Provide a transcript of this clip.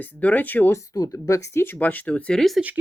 До речі, ось тут backstitch, бачите, оці рисочки.